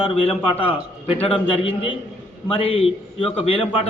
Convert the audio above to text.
వేలంపాట పెట్టడం జరిగింది. మరి ఈ యొక్క వేలంపాట.